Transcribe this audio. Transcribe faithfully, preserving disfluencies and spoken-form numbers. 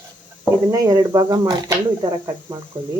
ಇದನ್ನು ಎರಡು ಭಾಗ ಮಾಡಿಕೊಂಡು ಈ ಥರ ಕಟ್ ಮಾಡ್ಕೊಳ್ಳಿ.